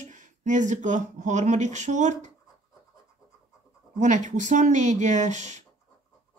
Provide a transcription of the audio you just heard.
Nézzük a harmadik sort. Van egy 24-es,